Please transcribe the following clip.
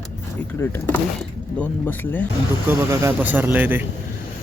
इकडे टाकली, दोन बसले. धुकं बघा काय पसरलंय ते.